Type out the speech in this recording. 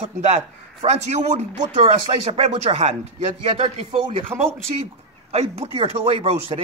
Cutting that. Francie, you wouldn't butter a slice of bread with your hand. You dirty fool. You come out and see. I'll butter your two eyebrows today.